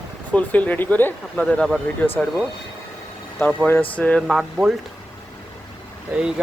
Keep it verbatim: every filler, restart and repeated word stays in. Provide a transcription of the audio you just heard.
Fulfil ready করে আপনাদের আবার ভিডিও ছাড়বো। তারপরে হচ্ছে নাট বোল্ট এই।